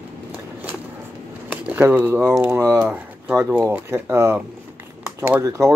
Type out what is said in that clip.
It comes with its own chargeable charger cord.